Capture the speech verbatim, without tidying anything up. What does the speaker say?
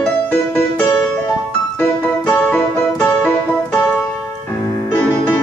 (no speech)